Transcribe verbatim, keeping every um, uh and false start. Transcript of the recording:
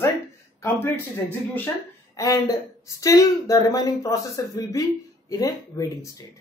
Completes its execution, and still the remaining processors will be in a waiting state.